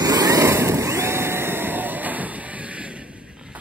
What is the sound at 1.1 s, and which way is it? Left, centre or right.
Train, right.